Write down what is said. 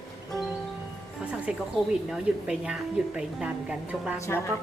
พอสั่งเสร็จก็โควิดเนาะหยุดไปเนี่ยหยุดไปนานเหมือนกันช่วงแรก ใช่ แล้วก็